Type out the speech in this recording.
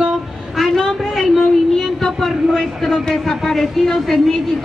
A nombre del movimiento por nuestros desaparecidos en México.